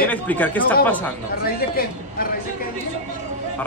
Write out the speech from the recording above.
¿Quieren explicar qué está pasando? ¿A raíz de qué? ¿A raíz de qué?